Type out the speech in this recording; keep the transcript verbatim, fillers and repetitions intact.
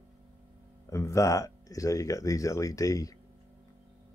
And that is how you get these L E D.